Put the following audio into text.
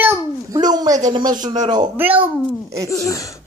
Μπλουμ έκανε μέσα στο νερό. Μπλουμ. Έτσι.